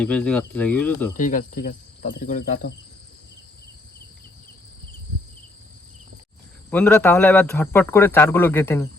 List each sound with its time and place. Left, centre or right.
0.0 s speech: centre
1.1 s speech: left
6.7 s speech: centre